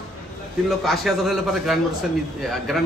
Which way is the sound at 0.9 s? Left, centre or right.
Centre.